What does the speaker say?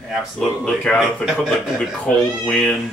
Absolutely. Look out at the cold wind.